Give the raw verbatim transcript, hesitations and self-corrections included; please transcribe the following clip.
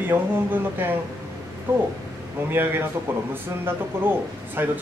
よんほんぶんの点ともみあげのところ、結んだところをサイド。